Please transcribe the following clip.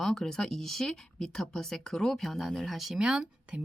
그래서 20m/s로 변환을 하시면 됩니다.